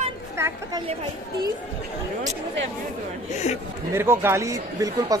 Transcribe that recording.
Bag पकड़ ले भाई प्लीज। मेरे को गाली बिल्कुल पसंद।